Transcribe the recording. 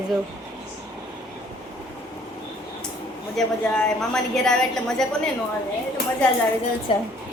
જો મજા મજા આવે. મામાની ઘેર આવે એટલે મજા કોને ન આવે? એટલે મજા જ આવે, જલસા.